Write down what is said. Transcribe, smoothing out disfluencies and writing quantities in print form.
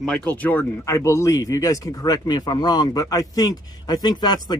Michael Jordan, I believe. You guys can correct me if I'm wrong, but I think that's the